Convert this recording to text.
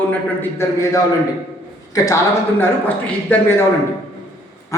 ఉన్నటువంటి ఇద్దరు మేధావులండి. ఇంకా చాలామంది ఉన్నారు, ఫస్ట్ ఇద్దరు మేధావులండి.